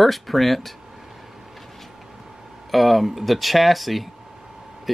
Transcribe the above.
First print, the chassis,